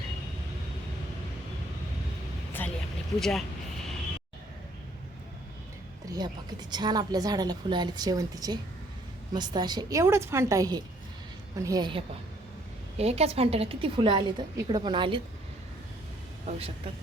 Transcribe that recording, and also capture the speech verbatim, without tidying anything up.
झाली आपली पूजा. तर हे पहा, किती छान आपल्या झाडाला फुलं आलीत शेवंतीचे, मस्त असे. एवढंच फांट आहे हे, पण हे हे पहा, हे एकाच फांट्याला किती फुलं आली. तर इकडं पण आलीत, पाहू शकतात.